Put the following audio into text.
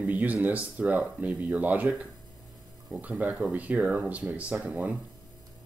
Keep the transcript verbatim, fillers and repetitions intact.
Be using this throughout maybe your logic. We'll come back over here, we'll just make a second one.